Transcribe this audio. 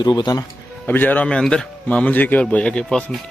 जरूर बताना। अभी जा रहा हूँ मैं अंदर मामू जी के और भैया के पास। उनकी।